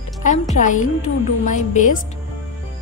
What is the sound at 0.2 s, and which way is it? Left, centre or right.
A woman's voice, left.